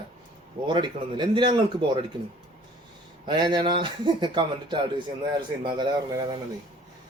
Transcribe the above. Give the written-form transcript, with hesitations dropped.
ബോറടിക്കണമെന്നില്ല. എന്തിനാ നിങ്ങൾക്ക് ബോറടിക്കണത്? അത് ഞാൻ ആ കമന്റ് ഇട്ട ആൾ ചോദിച്ചു, എന്നാ സിനിമാ കഥ പറഞ്ഞുതരാന്നാണത്.